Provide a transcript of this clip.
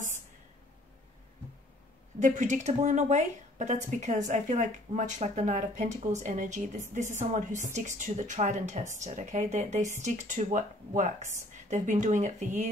They're predictable in a way, but that's because I feel like, much like the Knight of Pentacles energy, this is someone who sticks to the tried and tested, okay? They stick to what works. They've been doing it for years.